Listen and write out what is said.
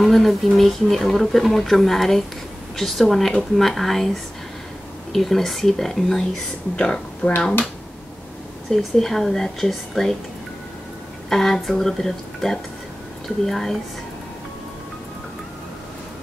I'm going to be making it a little bit more dramatic, just so when I open my eyes, you're going to see that nice dark brown. So you see how that just like adds a little bit of depth to the eyes.